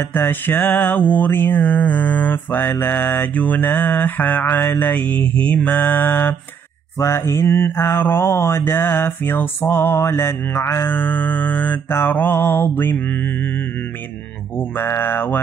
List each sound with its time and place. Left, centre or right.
0.0 s mantra: left
7.0 s mantra: left
14.6 s mantra: left